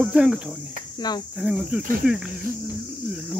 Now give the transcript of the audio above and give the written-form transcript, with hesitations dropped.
ཐོབ་ཐང་གི་ཐོག་ནས། ལགས། ད་ནི་ང་ཚོ་སོ་སོའི་ལུང་